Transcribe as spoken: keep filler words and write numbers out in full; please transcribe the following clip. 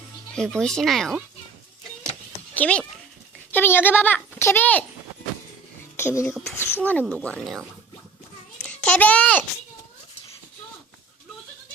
여기 보이시나요? 케빈! 케빈 여기 봐봐! 케빈! 케빈이가 복숭아를 물고 왔네요. 케빈!